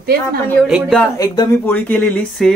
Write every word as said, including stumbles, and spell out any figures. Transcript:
तेच ना. आपण एवढी एकदा एकदा मी पोळी केलेली सेम.